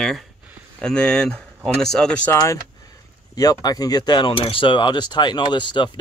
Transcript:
There. And then on this other side, yep, I can get that on there. So I'll just tighten all this stuff